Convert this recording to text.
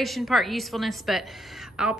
Part usefulness, but I'll